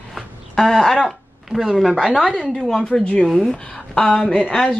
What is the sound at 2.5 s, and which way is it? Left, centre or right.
A woman's voice, centre.